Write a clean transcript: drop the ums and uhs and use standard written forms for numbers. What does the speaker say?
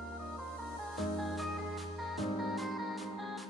(no speech)